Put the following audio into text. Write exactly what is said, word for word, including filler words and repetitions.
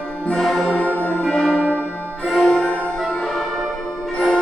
(no speech)